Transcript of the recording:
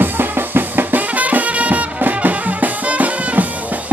(no speech)